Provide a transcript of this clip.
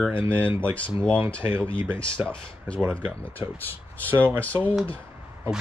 And then like some long tail eBay stuff is what I've got in the totes. So I sold a